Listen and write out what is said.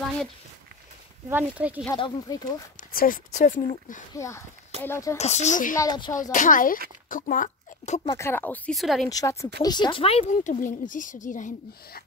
Wir waren jetzt richtig hart auf dem Friedhof. 12 Minuten. Ja. Ey Leute, wir müssen leider ciao sagen. Kai, guck mal geradeaus. Siehst du da den schwarzen Punkt? Ich sehe zwei Punkte blinken. Siehst du die da hinten?